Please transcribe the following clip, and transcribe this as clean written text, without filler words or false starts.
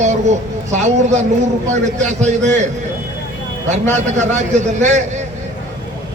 ಅವ್ರಿಗೂ 1100 ರೂಪಾಯಿ ವ್ಯತ್ಯಾಸ ಇದೆ. ಕರ್ನಾಟಕ ರಾಜ್ಯದಲ್ಲೇ.